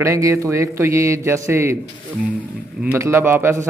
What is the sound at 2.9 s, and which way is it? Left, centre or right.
Speech, right.